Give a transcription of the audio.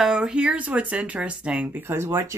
So here's what's interesting, because what